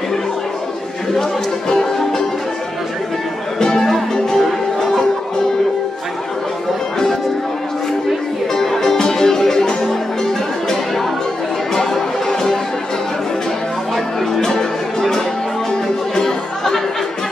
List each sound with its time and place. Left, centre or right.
3.5 s music: centre
8.5 s music: centre
11.7 s music: centre
14.4 s music: centre